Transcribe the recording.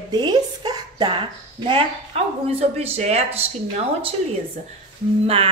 Descartar, né, alguns objetos que não utiliza.